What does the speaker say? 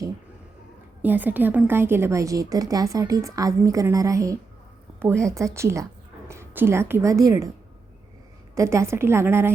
यासाठी आपण काय केलं पाहिजे? तर त्यासाठीच आज मी करणार आहे पोह्याचा चिला, चिला किंवा धिरडं. तर त्यासाठी लागणार आहे.